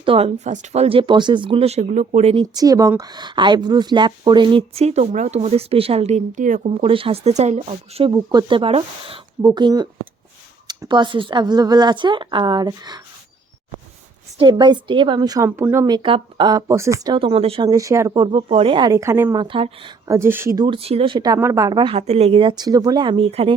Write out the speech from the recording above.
তো আমি first of all যে প্রসেসগুলো সেগুলো করে নিচ্ছি এবং আইব্রো স্ল্যাব করে নিচ্ছি। তোমরাও তোমাদের স্পেশাল দিনটি এরকম করে সাজতে চাইলে অবশ্যই বুক করতে পারো, booking process available আছে। আর step by step আমি সম্পূর্ণ মেকআপ প্রসেসটাও তোমাদের সঙ্গে শেয়ার করব পরে। আর এখানে মাথার যে সিঁদুর ছিল সেটা আমার বারবার হাতে লেগে যাচ্ছিলো বলে আমি এখানে।